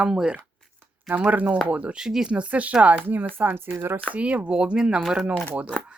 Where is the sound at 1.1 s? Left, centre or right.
Right.